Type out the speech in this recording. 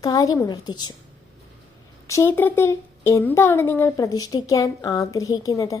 കാര്യമുണർത്തിച്ചു. ക്ഷേത്രത്തിൽ എന്താണ് നിങ്ങൾ പ്രതിഷ്ഠിക്കാൻ ആഗ്രഹിക്കുന്നത്?